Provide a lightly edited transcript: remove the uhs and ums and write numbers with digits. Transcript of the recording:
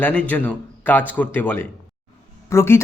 কল্যাণের জন্য কাজ করতে বলে। প্রকৃত।